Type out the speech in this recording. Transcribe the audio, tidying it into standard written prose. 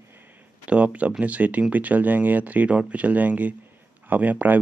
तो आप अपने सेटिंग पे चल जाएंगे या 3 डॉट पे चल जाएंगे। आप यहाँ प्राइवेट।